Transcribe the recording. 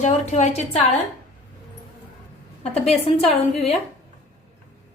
त्याच्यावर ठेवायचे चाळण. आता बेसन चाळून घेऊया.